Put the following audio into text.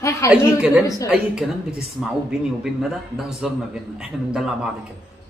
اي كلام بتسمعوه بيني وبين ندى ده هزار ما بيننا، إحنا بندلع بعض كده.